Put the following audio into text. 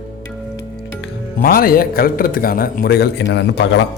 மாலையை கழட்டுறதுக்கான முறைகள் என்னென்னு பார்க்கலாம்.